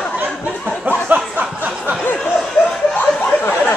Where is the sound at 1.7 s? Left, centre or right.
Centre.